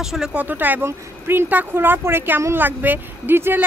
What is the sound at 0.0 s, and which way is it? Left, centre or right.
Speech, centre.